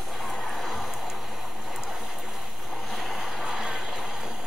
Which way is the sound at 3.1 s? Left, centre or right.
Centre.